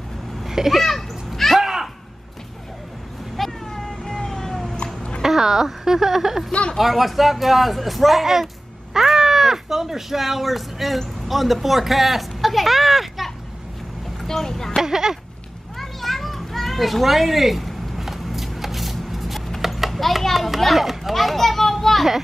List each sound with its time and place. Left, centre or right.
0.5 s babbling: centre
1.6 s a sound: centre
3.3 s cat: centre
5.2 s speech: centre
6.5 s speech: left
6.8 s speech: centre
14.2 s speech: centre
14.8 s speech: centre
15.8 s children playing: centre